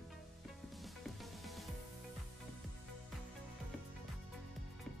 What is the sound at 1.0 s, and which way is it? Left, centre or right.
Music, centre.